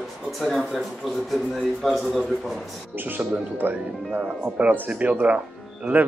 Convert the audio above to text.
Oceniam to jako pozytywny i bardzo dobry pomysł. Przyszedłem tutaj na operację biodra.